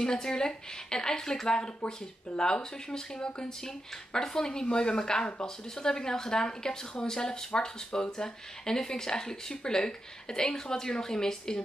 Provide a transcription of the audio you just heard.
Natuurlijk. En eigenlijk waren de potjes blauw, zoals je misschien wel kunt zien. Maar dat vond ik niet mooi bij mijn kamer passen. Dus wat heb ik nou gedaan? Ik heb ze gewoon zelf zwart gespoten. En nu vind ik ze eigenlijk super leuk. Het enige wat hier nog in mist is een